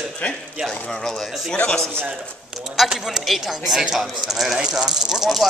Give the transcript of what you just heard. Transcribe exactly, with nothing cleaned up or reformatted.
Okay. Yeah. So you wanna roll those? Four pluses. Active wounded eight times. Eight times. I got eight times. Four Four plus.